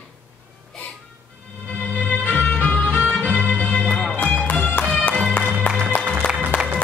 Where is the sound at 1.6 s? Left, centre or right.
Left.